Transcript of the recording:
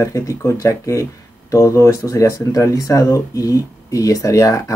Energético, ya que todo esto sería centralizado y estaría